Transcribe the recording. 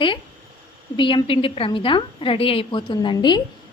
బియ్యం పిండి ప్రమిద రెడీ అయిపోతుందండి.